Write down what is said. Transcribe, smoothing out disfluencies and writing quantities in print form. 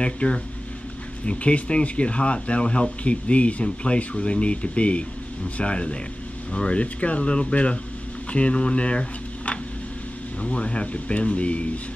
Connector. In case things get hot, that'll help keep these in place where they need to be inside of there. Alright, it's got a little bit of tin on there. I'm going to have to bend these.